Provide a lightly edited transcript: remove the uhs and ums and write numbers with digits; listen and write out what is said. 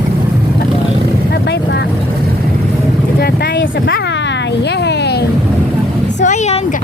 Bye-bye pa. Dito na tayo sa bahay. Yay! So, ayan.